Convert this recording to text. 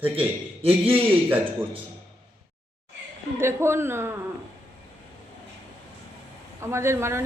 থেকে এগিয়েই এই কাজ করছি। দেখুন, আমাদের মাননীয়।